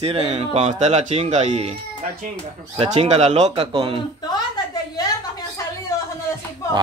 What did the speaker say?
Cuando está la chinga y... La chinga. La chinga la loca con... Montones de hierbas me han salido, eso no decir vos.